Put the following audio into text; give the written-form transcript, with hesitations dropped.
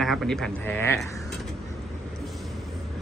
นะครับ อันนี้แผ่นแท้